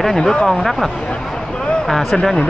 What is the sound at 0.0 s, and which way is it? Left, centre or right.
Speech, centre.